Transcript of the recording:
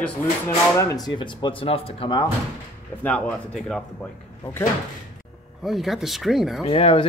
Just loosening all them and see if it splits enough to come out. If not, we'll have to take it off the bike. Okay. Oh, you got the screen out. Yeah, I was